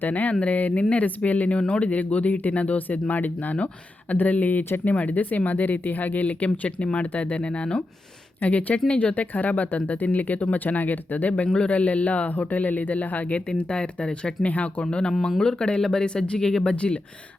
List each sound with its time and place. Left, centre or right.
0.0 s speech: left
11.5 s speech: left
13.6 s speech: left
16.7 s speech: left